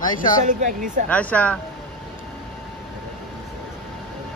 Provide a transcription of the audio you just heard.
Naisha. Naisha.